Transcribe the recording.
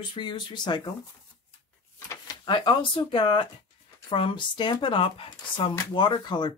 Reuse, recycle. I also got from Stampin' Up! Some watercolor